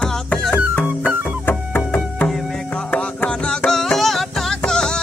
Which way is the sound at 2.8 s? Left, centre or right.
Centre.